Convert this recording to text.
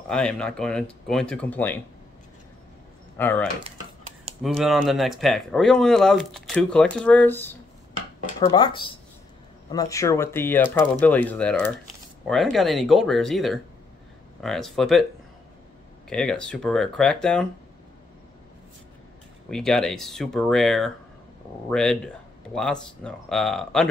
I am not going to complain. All right. Moving on to the next pack. Are we only allowed 2 collector's rares per box? I'm not sure what the probabilities of that are. Or I haven't got any gold rares either. All right, let's flip it. Okay, I got a super rare Crackdown. We got a super rare red Blossom. No,